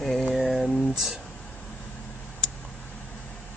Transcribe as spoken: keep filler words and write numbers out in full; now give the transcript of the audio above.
And.